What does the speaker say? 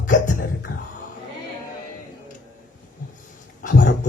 பக்கத்தில் இருக்கிறார். அவரை.